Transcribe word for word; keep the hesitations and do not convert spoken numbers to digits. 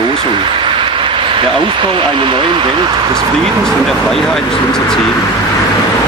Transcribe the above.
Losung. Der Aufbau einer neuen Welt des Friedens und der Freiheit ist unser Ziel.